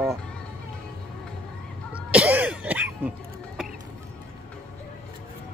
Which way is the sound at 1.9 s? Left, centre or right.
Centre.